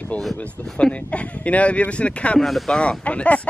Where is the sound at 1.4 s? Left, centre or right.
Left.